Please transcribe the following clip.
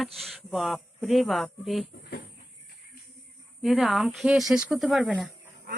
বাপরে বাপরে, এরা আম খেয়ে শেষ করতে পারবে না।